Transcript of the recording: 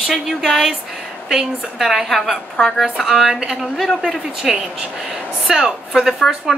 Show you guys things that I have progress on and a little bit of a change. So for the first one